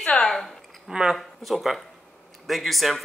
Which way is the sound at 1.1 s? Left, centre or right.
Centre.